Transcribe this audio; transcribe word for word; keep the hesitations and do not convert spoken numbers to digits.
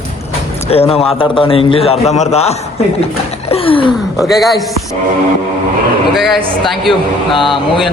ಏನೋ ಮಾತಾಡ್ತಾವನೆ ಇಂಗ್ಲೀಷ್ ಅರ್ಧಂಬರ್ಧ. Okay guys, okay guys, thank you. Movie.